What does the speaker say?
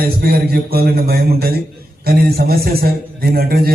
SP గారికి చెప్పుకోవాలన్న భయం ఉంటుంది, కానీ ఇది సమస్య సార్. దీన్ని అడ్రస్.